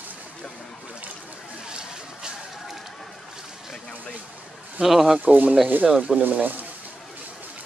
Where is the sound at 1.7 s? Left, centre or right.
Right.